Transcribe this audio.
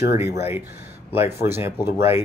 Surety right, like, for example, the right